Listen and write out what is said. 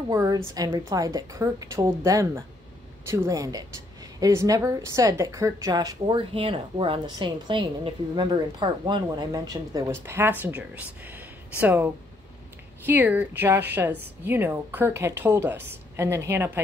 Words and replied that Kirk told them to land it. It is never said that Kirk, Josh, or Hannah were on the same plane. And if you remember in part one when I mentioned there was passengers. So here Josh says, you know, Kirk had told us. And then Hannah